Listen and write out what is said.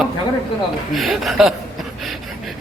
대가리 끊어하고.